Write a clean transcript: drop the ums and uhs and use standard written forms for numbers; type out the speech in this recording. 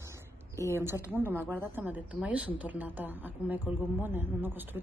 E a un certo punto mi ha guardata e mi ha detto: ma io sono tornata a come col gommone, non ho costruito.